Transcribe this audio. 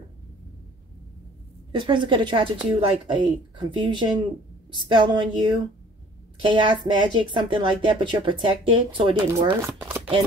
This person could have tried to do like a confusion spell on you, chaos magic, something like that, but you're protected, so it didn't work. And